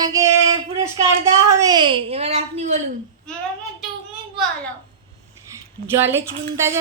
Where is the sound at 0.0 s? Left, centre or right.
Centre.